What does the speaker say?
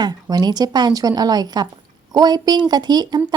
วันนี้เจ๊ปานชวนอร่อยกับกล้วยปิ้งกะทิน้ำตา